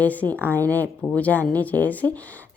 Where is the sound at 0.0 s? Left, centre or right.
Left.